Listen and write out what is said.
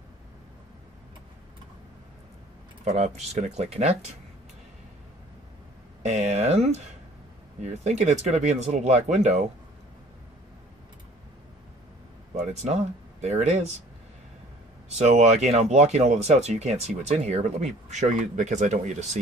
But I'm just going to click connect. And you're thinking it's going to be in this little black window, but it's not. There it is. So again, I'm blocking all of this out so you can't see what's in here, but let me show you because I don't want you to see.